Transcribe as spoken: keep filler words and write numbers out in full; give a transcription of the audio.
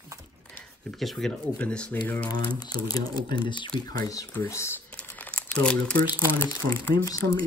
Because we're gonna open this later on. So we're gonna open these three cards first. So the first one is from Plimsom.